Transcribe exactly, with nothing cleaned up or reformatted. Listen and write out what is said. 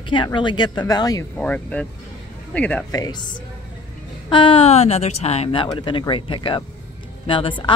Can't really get the value for it, but look at that face. Ah, another time. That would have been a great pickup. Now this